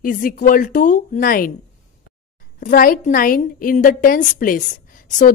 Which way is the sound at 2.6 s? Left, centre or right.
Left.